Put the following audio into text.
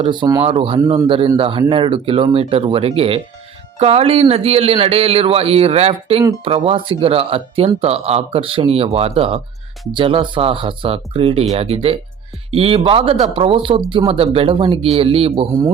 ಸುಮಾರು 11ರಿಂದ 12 ಕಿಲೋಮೀಟರ್ವರೆಗೆ ಕಾಳಿ ನದಿಯಲ್ಲಿ ನಡೆಯಲಿರುವ ಈ ರ್ಯಾಫ್ಟಿಂಗ್ ಪ್ರವಾಸಿಗರ ಅತ್ಯಂತ ಆಕರ್ಷಣೀಯವಾದ ಜಲಸಾಹಸ ಕ್ರೀಡೆಯಾಗಿದೆ. ಈ ಭಾಗದ ಪ್ರವಾಸೋದ್ಯಮದ ಬೆಳವಣಿಗೆಯಲ್ಲಿ.